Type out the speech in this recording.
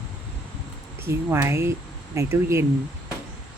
ทิ้งไว้ในตู้เย็น